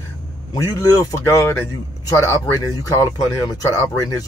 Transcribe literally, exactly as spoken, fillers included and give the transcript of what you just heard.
When you live for God and you try to operate and you call upon him and try to operate in his